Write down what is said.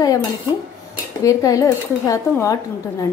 మనకి బీరకాయలో ఎక్కువ శాతం వాటర్ ఉంటుందండి.